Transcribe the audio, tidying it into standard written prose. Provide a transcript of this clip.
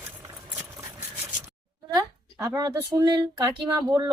আপনারা তো শুনলেন কাকিমা বলল।